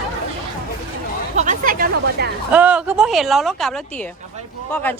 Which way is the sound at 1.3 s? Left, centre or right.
Right.